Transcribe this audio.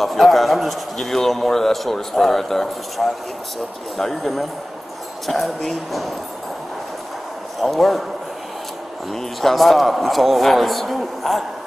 You okay? I'm just give you a little more of that shoulder spread right there. I'm just trying to get myself together. No, you're good, man. Trying to be. Don't work. I mean, you just gotta stop. That's all it was.